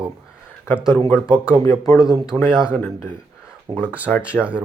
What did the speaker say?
கர்த்தர் உங்கள் பக்கம் எப்பொழுதும் துணையாக நின்று உங்களுக்கு சாட்சியாக.